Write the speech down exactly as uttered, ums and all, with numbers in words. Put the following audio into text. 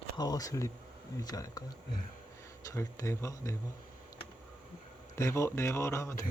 Power sleep이지 않을까요? 네. 절대 never never never never로 하면 돼요.